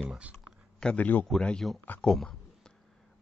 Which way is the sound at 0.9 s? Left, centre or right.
Left.